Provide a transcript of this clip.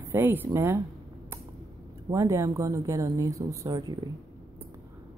Face, man. One day I'm going to get a nasal surgery.